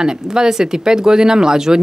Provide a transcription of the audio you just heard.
25 godina mlađu od.